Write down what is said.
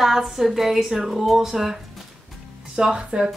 Laatste deze roze zachte